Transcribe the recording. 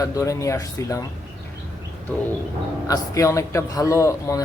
ধরে নিয়ে আসছিলাম। তো আজকে অনেকটা ভালো মনে।